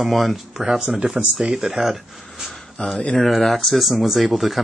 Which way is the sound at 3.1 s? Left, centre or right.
Centre.